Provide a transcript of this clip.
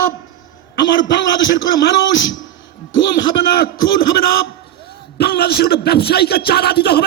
আমার বাংলাদেশের কোনো মানুষ গুম হবে না, খুন হবে না, বাংলাদেশের কোনো ব্যবসায়ীকে চাঁদা দিতে হবে।